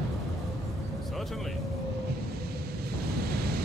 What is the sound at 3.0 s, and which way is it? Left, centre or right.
Waves, right.